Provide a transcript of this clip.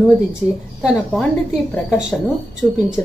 అనువదించి తన పాండిత్య ప్రకర్షను చూపించిన.